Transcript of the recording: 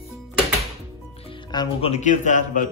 And we're going to give that about